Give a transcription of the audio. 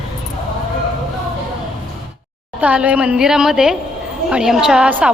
आता आलो आहे मंदिरामध्ये आणि आमच्या.